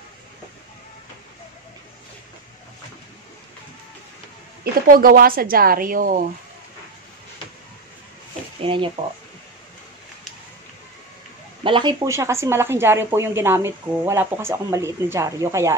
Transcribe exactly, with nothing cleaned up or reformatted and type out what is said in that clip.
Ito po gawa sa dyaryo. Tingnan niyo po. Malaki po siya kasi malaking dyaryo po yung ginamit ko. Wala po kasi akong maliit na dyaryo. Kaya